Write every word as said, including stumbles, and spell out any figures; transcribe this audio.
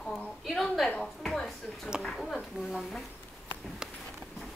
어, 이런 데가 숨어 있을 줄은 꿈에도 몰랐네.